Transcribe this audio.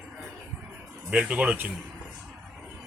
Belt కూడా వచ్చింది.